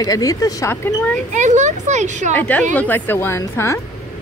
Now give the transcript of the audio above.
Are these the Shopkin ones? It looks like Shopkins. It does look like the ones, huh?